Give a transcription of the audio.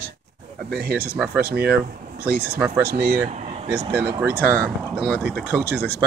I've been here since my freshman year, played since my freshman year. It's been a great time. I want to thank the coaches, especially.